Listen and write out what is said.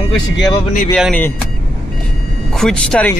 गोसो गैयाबाबो नैबे आंनि कुइट स्टारिं।